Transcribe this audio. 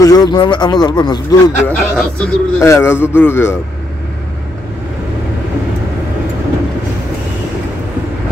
Hoca olduğunu anladılar. Nasıl durur diyor. Nasıl durur dedi. Evet, nasıl durur diyorlar.